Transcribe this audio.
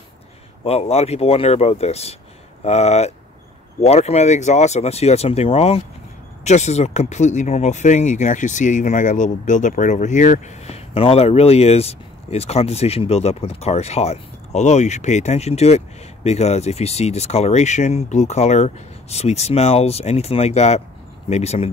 Well, a lot of people wonder about this. Water coming out of the exhaust, unless you got something wrong, just as a completely normal thing. You can actually see even I got a little buildup right over here. And all that really is, is condensation buildup when the car is hot. Although you should pay attention to it, because if you see discoloration, blue color, sweet smells, anything like that, maybe something.